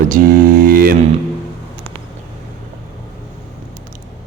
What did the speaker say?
Rajim.